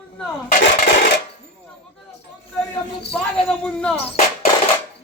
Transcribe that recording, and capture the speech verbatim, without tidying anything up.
ಮುನ್ನ, ನಿನ್ನ ಮುಖದ ಸೌಂದರ್ಯ ಮುಂಭಾಗದ ಮುನ್ನ.